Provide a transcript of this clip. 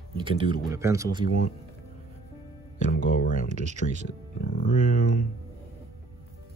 You can do it with a pencil if you want. Then I'm going to go around, just trace it around.